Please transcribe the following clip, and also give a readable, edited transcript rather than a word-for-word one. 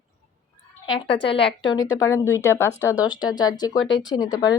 একটা চাইলে একটাও নিতে পারেন, দুইটা, পাঁচটা, 10টা, যার যে কয়টা ইচ্ছে নিতে পারেন।